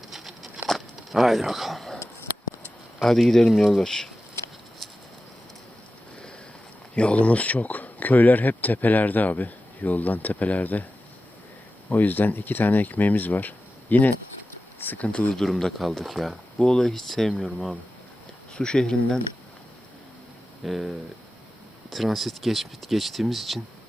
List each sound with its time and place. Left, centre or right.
0.1 s patter: centre
0.7 s a sound: centre
3.0 s speech: centre
6.9 s speech: left
11.9 s speech: left
15.3 s speech: centre
18.5 s speech: centre
20.7 s speech: centre